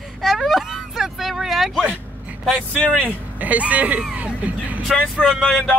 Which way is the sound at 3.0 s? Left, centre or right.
Right.